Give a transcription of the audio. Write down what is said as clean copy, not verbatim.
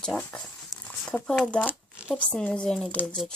Kapağı da hepsinin üzerine gelecek.